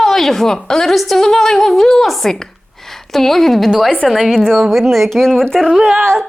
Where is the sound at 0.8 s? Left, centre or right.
Centre.